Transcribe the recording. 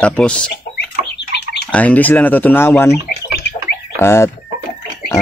Tapos hindi sila natutunawan at